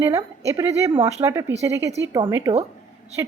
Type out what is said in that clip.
নিলাম। এরপরে যে মশলাটা পিষে রেখেছি টমেটো, সেটা।